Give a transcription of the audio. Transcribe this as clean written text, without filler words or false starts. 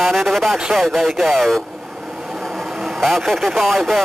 And into the back straight they go. And 55.